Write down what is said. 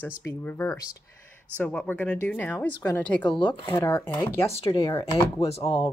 Be reversed. So what we're going to do now is going to take a look at our egg. Yesterday our egg was all